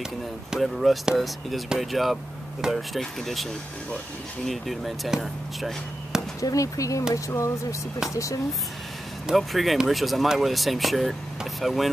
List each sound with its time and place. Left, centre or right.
0.5 s speech: centre
4.5 s speech: centre
6.4 s speech: left
9.3 s speech: centre